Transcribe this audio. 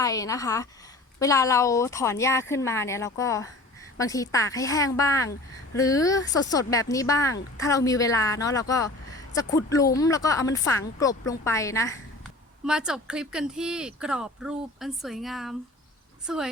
นะคะ เวลาเราถอนหญ้าขึ้นมาเนี่ยเราก็ บางทีตากให้แห้งบ้าง หรือสดๆแบบนี้บ้าง ถ้าเรามีเวลาเนาะเราก็จะขุดหลุมแล้วก็เอามันฝังกลบลงไปนะ มาจบคลิปกันที่กรอบรูปอันสวยงาม สวย